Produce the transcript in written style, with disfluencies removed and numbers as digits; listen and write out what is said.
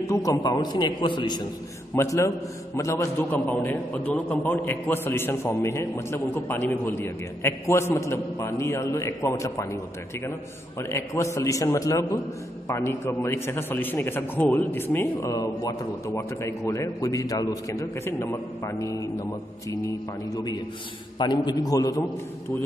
Two compounds in aqueous solutions, मतलब बस दो कंपाउंड है और दोनों compound aqueous solution form में है, मतलब उनको पानी में घोल दिया गया। एक्वस मतलब पानी जान लो, एक्वा मतलब पानी होता है, ठीक है ना। और एक्वस सोल्यूशन मतलब पानी का, मतलब एक ऐसा सोल्यूशन, एक ऐसा घोल जिसमें वाटर होता है, वाटर का एक घोल है, कोई भी चीज डाल दो उसके अंदर, कैसे नमक पानी, नमक चीनी पानी जो भी है, पानी में कुछ भी घोल दो तुम, तो जो